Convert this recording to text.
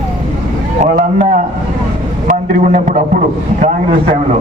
వాళ్ళన్న మంత్రి ఉన్నప్పుడు అప్పుడు కాంగ్రెస్ టైంలో.